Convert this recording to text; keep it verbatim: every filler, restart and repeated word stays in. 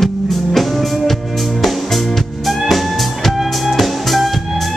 (no speech)